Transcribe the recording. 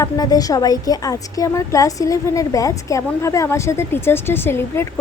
আপনাদের সবাইকে। আজকে আমার ক্লাস 11-এর ব্যাচ কেমনভাবে আমার সাথে teachers day celebrate.